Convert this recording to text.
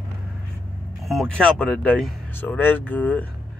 I'm a camper today, so that's good.